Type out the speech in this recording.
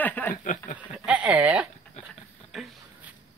เอ๊ะเอ๋